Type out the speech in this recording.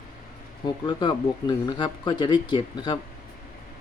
6 แล้วก็บวก1นะครับ ก็จะได้7นะครับ